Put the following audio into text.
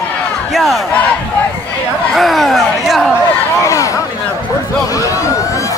Yeah. Yeah.